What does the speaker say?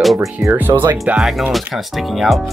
Over here. So it was like diagonal and it was kind of sticking out.